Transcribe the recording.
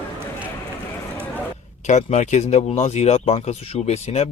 Kent merkezinde bulunan Ziraat Bankası şubesine.